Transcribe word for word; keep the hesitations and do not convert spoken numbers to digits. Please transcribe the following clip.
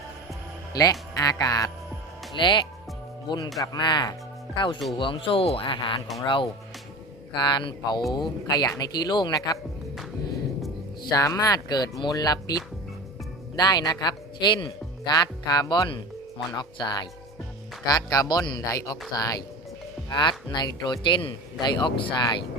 และอากาศ และ วนกลับมาเข้าสู่ห่วงโซ่อาหารของเรา การเผาขยะในที่โล่งนะครับ สามารถเกิดมลพิษ ได้นะครับ เช่นก๊าซคาร์บอนมอนอกไซด์ ก๊าซคาร์บอนไดออกไซด์ ก๊าซไนโตรเจนไดออกไซด์